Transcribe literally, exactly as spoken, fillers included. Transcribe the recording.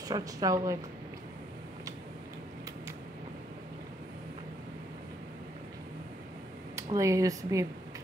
Stretched out like like it used to be.